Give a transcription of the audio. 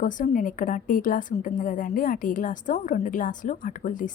కోసం నేను ఇక్కడ టీ గ్లాస్ ఉంటుంది కదండి, ఆ టీ గ్లాస్తో 2 గ్లాసులు అటుకులు.